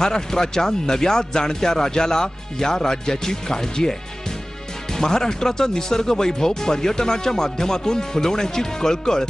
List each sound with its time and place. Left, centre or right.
0.0 s speech: centre
4.9 s speech: centre